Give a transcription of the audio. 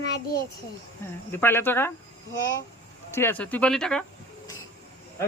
মা দিয়েছে। হ্যাঁ, দিয়ে পাইলে টাকা? হ্যাঁ। ঠিক আছে, তুই পালি টাকা?